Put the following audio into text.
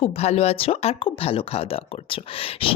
খুব ভালো আছো আর খুব ভালো খাওয়া দাওয়া করছো।